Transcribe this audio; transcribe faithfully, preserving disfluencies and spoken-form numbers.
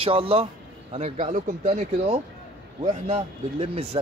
شاء الله هنرجع لكم تاني كده اهو وإحنا بنلم الزغاليل.